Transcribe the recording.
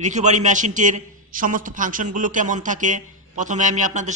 recovery মেশিনটির সমস্ত ফাংশনগুলো কেমন থাকে প্রথমে আমি আপনাদের